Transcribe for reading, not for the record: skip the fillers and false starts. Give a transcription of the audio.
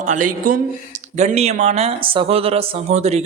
அலைக்கும். கண்ணியமான சகோதர சகோதரிகள்.